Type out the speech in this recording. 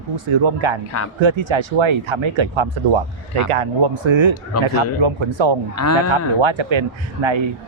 ผู้ซื้อร่วมกัน ครับ เพื่อที่จะช่วยทำให้เกิดความสะดวกในการรวมซื้อนะครับ รวมซื้อ รวมขนส่งนะครับหรือว่าจะเป็นใน